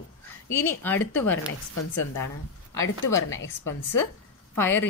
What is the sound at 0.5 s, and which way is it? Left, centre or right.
Speech, centre.